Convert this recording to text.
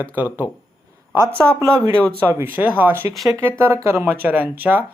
करतो. आजचा आपला व्हिडिओचा विषय हा शिक्षकेतर कर्मचाऱ्यांच्या.